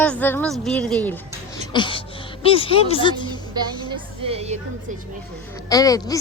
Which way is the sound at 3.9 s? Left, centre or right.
Centre.